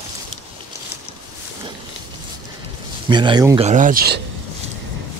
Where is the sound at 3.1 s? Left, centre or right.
Centre.